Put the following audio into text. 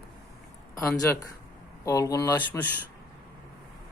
Ancak olgunlaşmış.